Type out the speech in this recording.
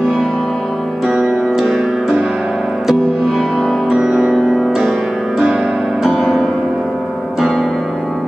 (no speech)